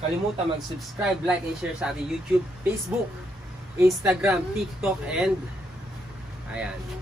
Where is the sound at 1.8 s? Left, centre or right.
Centre.